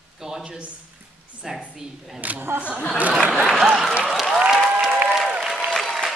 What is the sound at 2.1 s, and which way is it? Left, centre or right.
Speech, right.